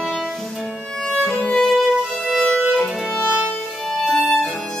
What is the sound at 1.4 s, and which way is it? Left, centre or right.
Violin, centre.